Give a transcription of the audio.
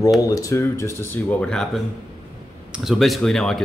Roll a 2 just to see what would happen. So basically now I could